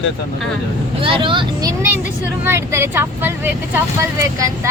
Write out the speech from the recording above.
ಇವರು ನಿನ್ನೆಯಿಂದ ಶುರು ಮಾಡಿದ್ದಾರೆ, ಚಪ್ಪಲ್ ಬೇಕು ಚಪ್ಪಲ್ ಬೇಕಂತ.